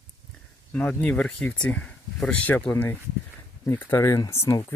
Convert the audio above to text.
На одній верхівці прищеплений нектарин Snow.